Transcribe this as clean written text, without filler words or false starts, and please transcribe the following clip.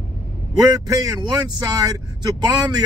We're paying one side to bomb the